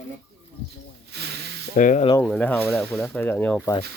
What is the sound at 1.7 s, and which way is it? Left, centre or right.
Speech, left.